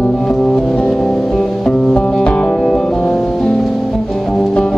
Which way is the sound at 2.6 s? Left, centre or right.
Centre.